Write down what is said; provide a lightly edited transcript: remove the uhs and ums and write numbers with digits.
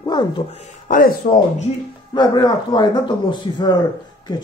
Quanto. Adesso oggi noi proviamo a trovare intanto Glossy Fur che